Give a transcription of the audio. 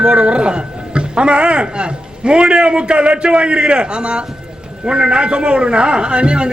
போட விடுறான். ஆமா, 3.75 லட்சம் வாங்கியிருக்கிற. ஆமா. உன்னை நான் சும்மா விடுனா? நீ வந்து.